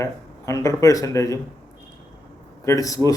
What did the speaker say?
100%-ഉം credits goes.